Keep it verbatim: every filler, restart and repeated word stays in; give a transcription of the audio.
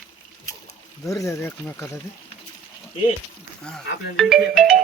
धरल्या एकमेकाला ते. ए, आपल्याला इथे.